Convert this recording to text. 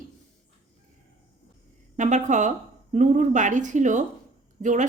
Number খ, নুরুর বাড়ি ছিল জোড়া।